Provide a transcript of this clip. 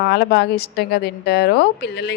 చాలా బాగా ఇష్టంగా తింటారు. పిల్లలు.